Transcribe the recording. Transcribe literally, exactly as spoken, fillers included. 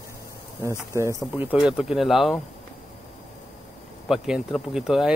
Este, está un poquito abierto aquí en el lado para que entre un poquito de aire.